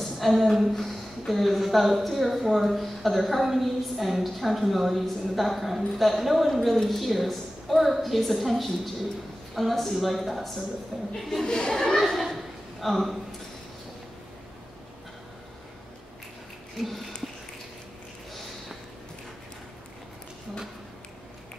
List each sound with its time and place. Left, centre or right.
0.0 s a woman's voice: centre
11.4 s a woman's voice: left; by 13.2 s centre